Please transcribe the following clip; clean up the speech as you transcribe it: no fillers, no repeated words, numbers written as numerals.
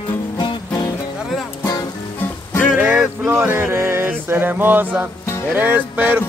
Eres flor, eres hermosa, eres perfume.